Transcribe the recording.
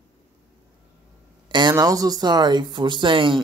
And also sorry for saying